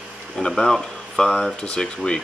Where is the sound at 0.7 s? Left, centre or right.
Centre.